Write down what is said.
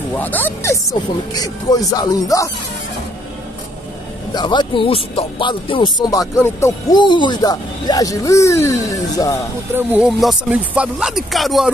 Atenção, família, que coisa linda! Já vai com o urso topado, tem um som bacana, então cuida e agiliza. Encontramos o homem, nosso amigo Fábio, lá de Caruaru.